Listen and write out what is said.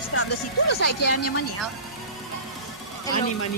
Sì, tu lo sai chi è Anima Mania? Anima.